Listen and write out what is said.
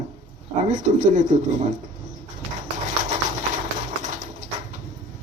आम्हीच तुमचं नेतृत्व मानतो.